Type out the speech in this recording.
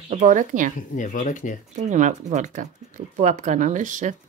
Worek nie. Nie, worek nie. Tu nie ma worka. Tu pułapka na myszy.